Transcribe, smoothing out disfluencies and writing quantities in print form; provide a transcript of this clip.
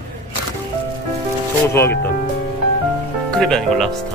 정우 좋아하겠다. Crab이 아니고 랍스타.